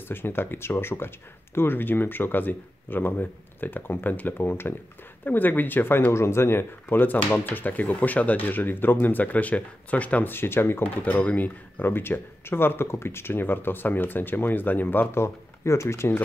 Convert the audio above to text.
Coś nie tak i trzeba szukać. Tu już widzimy przy okazji, że mamy tutaj taką pętlę połączenia. Tak więc jak widzicie, fajne urządzenie. Polecam Wam coś takiego posiadać, jeżeli w drobnym zakresie coś tam z sieciami komputerowymi robicie. Czy warto kupić, czy nie warto, sami ocencie. Moim zdaniem warto. I oczywiście nie